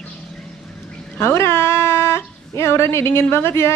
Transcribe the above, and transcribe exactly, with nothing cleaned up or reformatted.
Haura, ini Haura nih dingin banget ya.